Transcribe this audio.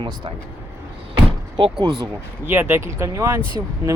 Стані. По кузову є декілька нюансів.